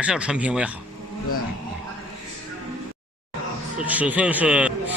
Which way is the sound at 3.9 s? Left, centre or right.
Centre.